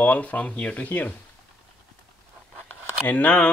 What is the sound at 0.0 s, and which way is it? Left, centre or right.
Speech, left.